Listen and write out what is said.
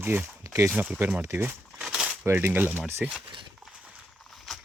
ಕೇಜ್ನ prepare ಮಾಡ್ತೀವಿ, welding ಎಲ್ಲ ಮಾಡಿಸಿ.